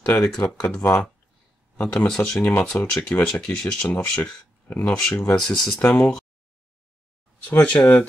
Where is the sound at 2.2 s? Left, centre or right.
Left.